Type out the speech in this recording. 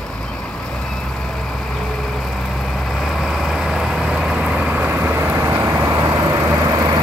(no speech)